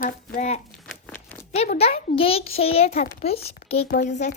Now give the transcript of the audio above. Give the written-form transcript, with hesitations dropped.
Tatlı. Ve burada geyik şeyleri takmış. Geyik boynuzları.